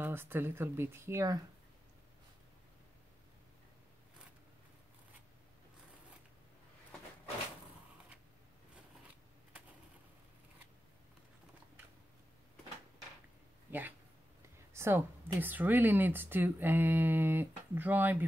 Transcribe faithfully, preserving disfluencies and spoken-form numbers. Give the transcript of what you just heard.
Just a little bit here. Yeah. So this really needs to uh, dry.